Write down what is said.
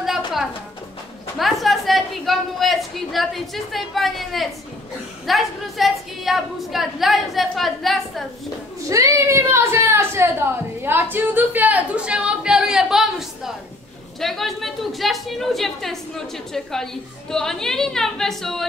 Dla Pana. Masła, serki, gomułeczki dla tej czystej panieneczki. Zaś gruszeczki i jabłuszka dla Józefa, dla staruszka. Przyjmij, Boże, nasze dary, ja ci duszę ofiaruję, bom już stary. Czegośmy tu grzeszni ludzie w tęsknocie czekali, to anieli nam wesoło.